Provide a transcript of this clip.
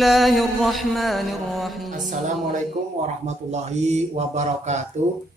Bismillahirrahmanirrahim. Assalamualaikum warahmatullahi wabarakatuh.